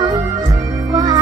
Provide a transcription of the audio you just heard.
ว่า